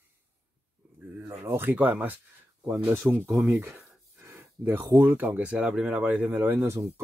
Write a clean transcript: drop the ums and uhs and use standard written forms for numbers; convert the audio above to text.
Lo lógico, además, cuando es un cómic de Hulk, aunque sea la primera aparición de Lobezno, es un